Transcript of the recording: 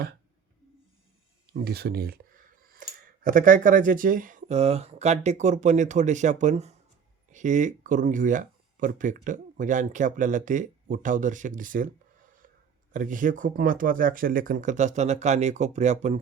दिसून येईल. आता काय करायचे याचे काटेकोरपणे थोडेसे आपण हे करून घेऊया परफेक्ट, म्हणजे आणखी आपल्याला ते उठावदर्शक दिसेल. कारण की हे खूप महत्त्वाचं आहे अक्षरलेखन करत असताना काने कोपरे आपण.